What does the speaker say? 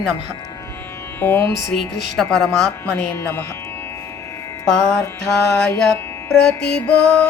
నమః. ఓం శ్రీకృష్ణ పరమాత్మనే నమః. పార్థాయ ప్రతిబోధాయ.